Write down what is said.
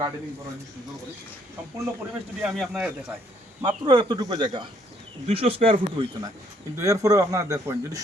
Gardening করা হয়েছে সুন্দর করে। সম্পূর্ণ পরিবেশ যদি আমি আপনাদের দেখাই, মাত্র এতটুকু জায়গা, 200 স্কোয়ার ফুট হইতো না, কিন্তু এরপরেও আপনারা দেখেন যদি।